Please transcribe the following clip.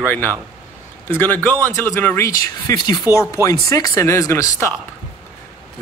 Right now. It's gonna go until it's gonna reach 54.6 and then it's gonna stop.